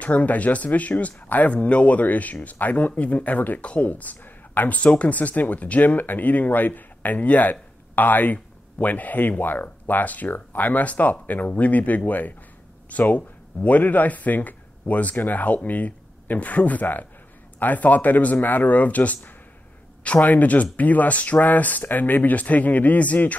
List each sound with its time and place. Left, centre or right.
0.0 s speech: left